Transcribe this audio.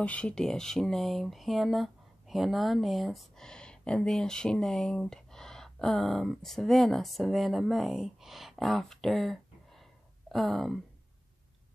She did. She named Hannah, Hannah Inez, and then she named Savannah, Savannah May, after.